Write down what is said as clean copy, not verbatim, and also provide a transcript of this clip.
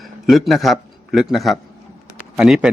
ลึกนะครับ ลึกนะครับ อันนี้เป็น